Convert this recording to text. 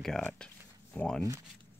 Got 1,